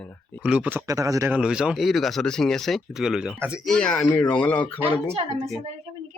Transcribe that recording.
বোলো পটককৈ টাকা যদি লৈ যাওঁ, এইটো গাছতে ছিঙি আছে, সেইটোকে লৈ যাওঁ। আজি এয়া আমি ৰঙালাও খাব লাগিব।